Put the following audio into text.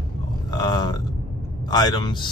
items.